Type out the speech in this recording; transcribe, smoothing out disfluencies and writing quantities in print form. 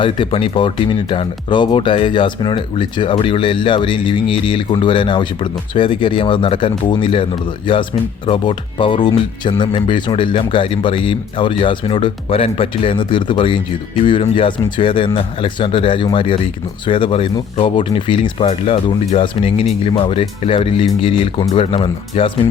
ആദ്യത്തെ പണി പവർ ടീമിനിട്ടാണ്. റോബോട്ടായ ജാസ്മിനോട് വിളിച്ച് അവിടെയുള്ള എല്ലാവരെയും ലിവിംഗ് ഏരിയയിൽ കൊണ്ടുവരാൻ ആവശ്യപ്പെടുന്നു. ശ്വേതയ്ക്കറിയാം അത് നടക്കാൻ പോകുന്നില്ല എന്നുള്ളത്. Jasmine robot power റൂമിൽ ചെന്ന് മെമ്പേഴ്സിനോടെല്ലാം കാര്യം പറയുകയും അവർ ജാസ്മിനോട് വരാൻ പറ്റില്ല എന്ന് തീർത്ത് പറയുകയും ചെയ്തു. ഈ വിവരം ജാസ്മിൻ ശ്വേത എന്ന അലക്സാണ്ടർ രാജകുമാരി അറിയിക്കുന്നു. ശ്വേത പറയുന്നു റോബോട്ടിന് ഫീലിംഗ്സ് പാടില്ല, അതുകൊണ്ട് ജാസ്മിൻ എങ്ങനെയെങ്കിലും അവരെ എല്ലാവരെയും ലിവിംഗ് ഏരിയയിൽ കൊണ്ടുവരണമെന്ന്. ജാസ്മിൻ